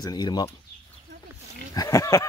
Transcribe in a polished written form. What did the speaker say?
And eat them up.